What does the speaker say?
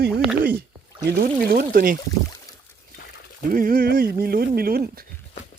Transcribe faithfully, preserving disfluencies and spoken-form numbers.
เฮ้ยเฮ้ยเฮ้ยมีลุ้นมีลุ้นตัวนี้ เฮ้ยเฮ้ยเฮ้ยมีลุ้นมีลุ้น